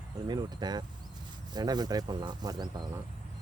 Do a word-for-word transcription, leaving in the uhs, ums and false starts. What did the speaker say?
அந்த மீன் விட்டுட்டேன். ரெண்டாவது மீன் ட்ரை பண்ணலாம், மாட்டுதான்னு பார்க்கலாம்.